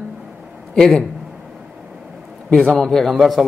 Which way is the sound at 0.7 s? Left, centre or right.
Centre.